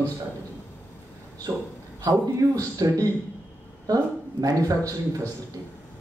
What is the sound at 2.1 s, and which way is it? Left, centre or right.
A man's voice, right.